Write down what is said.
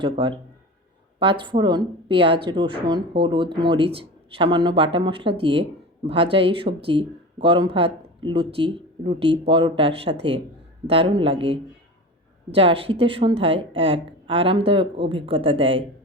কার্যকর। পাঁচফোড়ন, পেঁয়াজ, রসুন, হলুদ, মরিচ, সামান্য বাটা মশলা দিয়ে ভাজা এই সবজি গরম ভাত, লুচি, রুটি, পরোটার সাথে দারুণ লাগে, যা শীতের সন্ধ্যায় এক আরামদায়ক অভিজ্ঞতা দেয়।